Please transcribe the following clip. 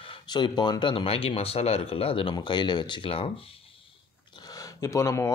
So இப்போ வந்துட்டு அந்த மேகி மசாலா இருக்குல்ல, அது நம்ம கையில் வச்சுக்கலாம். இப்போ நம்ம